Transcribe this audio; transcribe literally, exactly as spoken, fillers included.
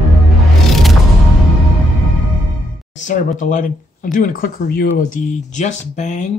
Sorry about the lighting. I'm doing a quick review of the Justbang.